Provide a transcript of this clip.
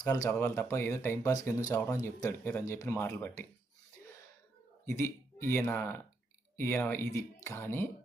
చదవాలి తప్ప ఏదో టైంపాస్కి ఎందుకు చదవడం అని చెప్తాడు ఇతను చెప్పిన మాటలు బట్టి. ఇది ఈయన ఇది. కానీ.